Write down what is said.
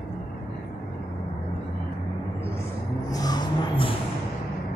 (no speech)